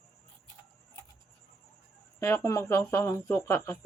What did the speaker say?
Kaya ako magsawsaw ng suka kasi.